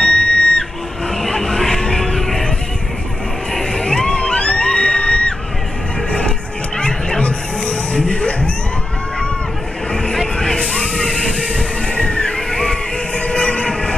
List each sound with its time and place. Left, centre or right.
0.0 s music: left
1.1 s music: centre
3.5 s music: centre
6.8 s music: centre
7.6 s a sound: left
10.1 s music: centre
11.4 s music: left
12.4 s a sound: centre
13.1 s train: left